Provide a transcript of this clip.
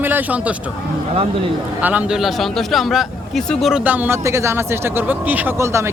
মিলায় সন্তুষ্ট? আলহামদুলিল্লাহ। আলহামদুলিল্লাহ সন্তুষ্ট। আমরা কিছু গরুর দাম ওনার থেকে জানার চেষ্টা করব, কি সকল দামে।